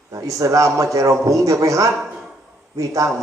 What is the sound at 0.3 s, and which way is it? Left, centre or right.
A man's voice, right.